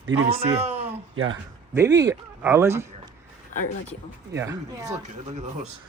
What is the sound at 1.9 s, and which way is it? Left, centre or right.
Speech, centre.